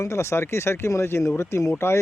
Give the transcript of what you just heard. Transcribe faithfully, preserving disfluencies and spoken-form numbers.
त्याला सारखी सारखी म्हणायची, निवृत्ती मोठा आहे.